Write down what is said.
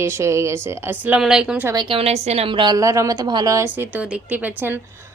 শেষ হয়ে গেছে। আসসালামু আলাইকুম, সবাই কেমন আছেন? আমরা আল্লাহর রহমতে ভালো আছি। তো দেখতেই পাচ্ছেন।